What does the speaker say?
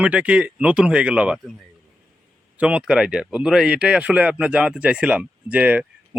জমিটা কি নতুন হয়ে গেল আবার? নতুন হয়ে গেল। চমৎকার আইডিয়া বন্ধুরা, এটাই আসলে আপনার জানাতে চাইছিলাম যে।